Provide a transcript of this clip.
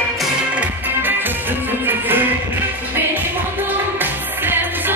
Benim adım.